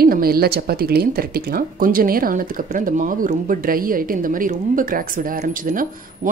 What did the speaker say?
நம்ம எல்லா சப்பாத்திகளையும் திரட்டிக்கலாம். கொஞ்சம் நேரம் ஆனதுக்கப்புறம் இந்த மாவு ரொம்ப ட்ரை ஆகிட்டு இந்த மாதிரி ரொம்ப கிராக்ஸ் விட ஆரம்பிச்சதுன்னா.